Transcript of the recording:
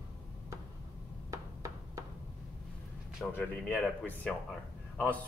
Donc, je l'ai mis à la position 1. Ensuite,